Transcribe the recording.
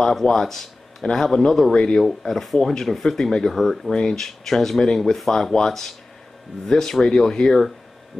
5 watts, and I have another radio at a 450 megahertz range transmitting with 5 watts. This radio here